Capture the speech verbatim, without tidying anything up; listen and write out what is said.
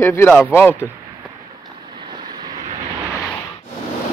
Reviravolta.